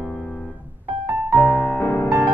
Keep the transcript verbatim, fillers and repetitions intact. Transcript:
(no speech)